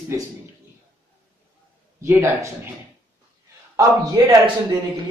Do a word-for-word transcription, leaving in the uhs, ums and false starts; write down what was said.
Displacement की ये direction है। अब ये डायरेक्शन देने के लिए।